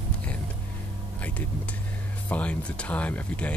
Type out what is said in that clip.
And I didn't find the time every day.